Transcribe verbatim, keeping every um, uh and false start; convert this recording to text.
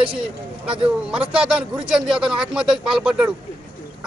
చేసి నాకు మనస్తాపానికి గురి చెంది అతను ఆత్మహత్యకు పాల్పడ్డాడు.